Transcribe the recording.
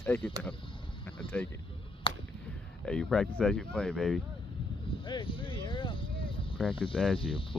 Take it though. I take it. Hey, you practice as you play, baby. Hey, three, hurry up. Practice as you play.